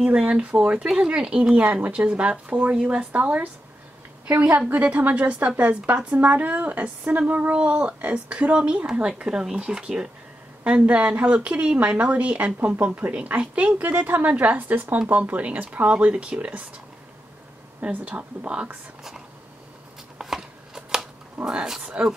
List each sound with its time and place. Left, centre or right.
0.0 s a woman's voice: right
17.9 s a woman's voice: right
20.2 s shuffling cards: centre
21.5 s a woman's voice: centre